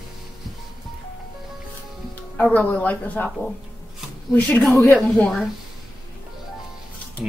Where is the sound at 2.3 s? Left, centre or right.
Centre.